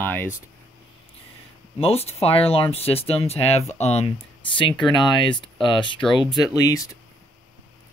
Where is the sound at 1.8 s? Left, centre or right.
Left.